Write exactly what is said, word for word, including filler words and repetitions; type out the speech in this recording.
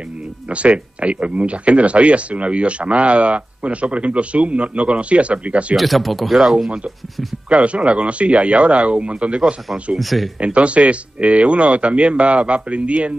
No sé, hay, mucha gente no sabía hacer una videollamada. Bueno, yo, por ejemplo, Zoom no, no conocía esa aplicación. Yo tampoco. Yo ahora hago un montón. Claro, yo no la conocía y ahora hago un montón de cosas con Zoom. Sí. Entonces, eh, uno también va, va aprendiendo.